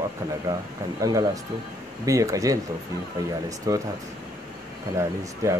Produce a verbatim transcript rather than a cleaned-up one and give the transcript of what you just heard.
Akka lagaa kan dhangalaastu biyya qajeeltoo fi fayyaalessitootaati. Kanaanis.